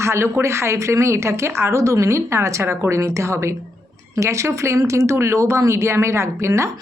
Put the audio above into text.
ভালো করে হাই ফ্লেমে এটাকে আরও 2 মিনিট নাড়াচাড়া করে নিতে হবে। গ্যাসের ফ্লেম কিন্তু লো বা মিডিয়ামে রাখবেন না।